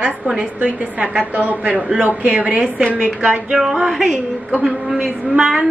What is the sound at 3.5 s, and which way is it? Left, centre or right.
A woman's voice, centre.